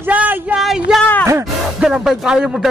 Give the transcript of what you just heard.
Yeah! Galambay kayo mo.